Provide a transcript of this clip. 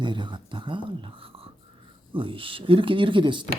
내려갔다가 올라가고 으이씨 이렇게 됐을 때.